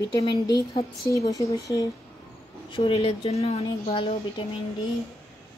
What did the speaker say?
Vitamin D খাচ্ছি বসে বসে, শরীরের জন্য অনেক ভালো ভিটামিন ডি।